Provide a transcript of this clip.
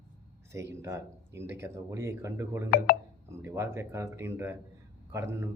செய்கின்றார். இன்றைக்கு அந்த ஒளியை கண்டுகொள்ளுங்கள். நம்முடைய வாழ்க்கையை காணப்படுகின்ற கடனும்.